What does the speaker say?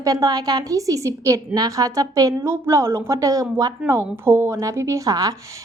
เป็นรายการที่ 41 นะคะ จะเป็นรูปหล่อหลวงพ่อเดิมวัดหนองโพนะพี่ๆค่ะ